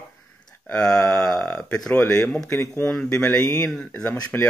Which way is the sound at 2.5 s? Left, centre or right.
Left.